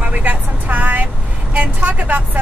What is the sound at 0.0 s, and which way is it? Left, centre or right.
Vehicle, right.